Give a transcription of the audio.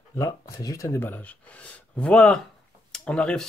Là, c'est juste un déballage. Voilà, on arrive.